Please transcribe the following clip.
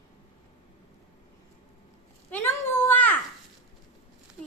มีน้องวัว